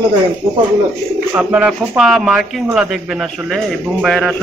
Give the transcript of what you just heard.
আপনারা খোপা মার্কিং গুলা দেখবেন। আসলে এই বোম্বাইয়ের আসলে।